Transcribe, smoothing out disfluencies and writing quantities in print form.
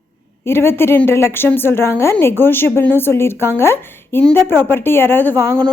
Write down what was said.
22 லட்சம் சொல்கிறாங்க. நெகோஷியபிள்னு சொல்லியிருக்காங்க. இந்த ப்ராப்பர்ட்டி யாராவது வாங்கணும்.